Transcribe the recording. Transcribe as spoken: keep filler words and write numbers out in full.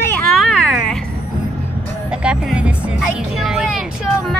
They are. Look up in the distance. I can't.